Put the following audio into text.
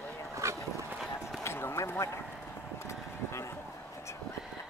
กินของแม่มด